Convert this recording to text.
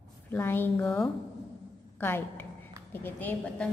Flying a kite, એટલે કે તે પતંગ.